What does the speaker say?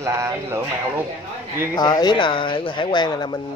Là anh lựa màu luôn. Riêng cái ý là hải quan này là mình.